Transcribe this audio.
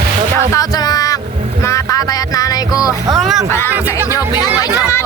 Shout out sa mga tatay at nanay ko. Oo nga. Salamat sa inyo, binuhay niyo ako.